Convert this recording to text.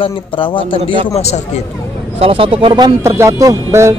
Perawatan di rumah sakit. Salah satu korban terjatuh.